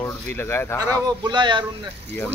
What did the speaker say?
भी लगाया था। अरे वो बुला यार उनने। ये।